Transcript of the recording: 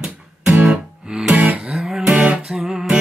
Every little thing.